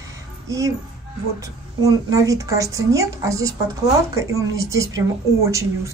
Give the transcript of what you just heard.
И вот он на вид, кажется, нет, а здесь подкладка, и он мне здесь прямо очень узкий.